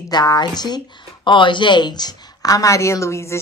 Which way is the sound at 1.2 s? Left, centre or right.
Left.